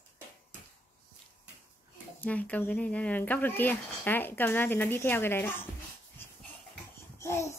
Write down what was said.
Này, cầm cái này ra góc được kia. Đấy, cầm ra thì nó đi theo cái đấy đấy.